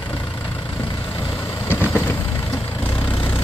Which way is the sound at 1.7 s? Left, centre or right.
Left.